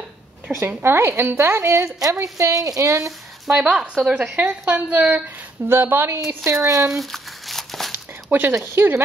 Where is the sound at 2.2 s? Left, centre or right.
Right.